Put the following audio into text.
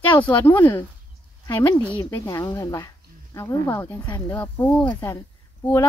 เจ้าสวดมนต์ให้มันดีเป็นหยัง เพิ่นว่า เอาคือเว้าจังซั่นเด้อปู่ ว่าซั่น ปู่ลา